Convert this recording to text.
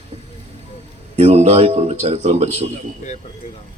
ഇതുണ്ടായിട്ടുണ്ട് ചരിത്രം പരിശോധിക്കുമ്പോൾ.